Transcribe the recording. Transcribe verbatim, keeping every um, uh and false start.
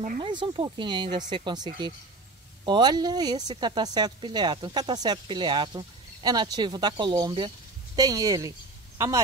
Mais um pouquinho ainda se conseguir. Olha esse Catasetum pileatum. Catasetum pileatum é nativo da Colômbia. Tem ele amarelo.